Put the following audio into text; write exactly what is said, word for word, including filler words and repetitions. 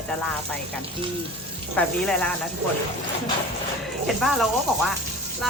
จะลาไปกันที่แบบนี้เลยแล้วกันนะทุกคน เห็นป่ะเราก็บอกว่า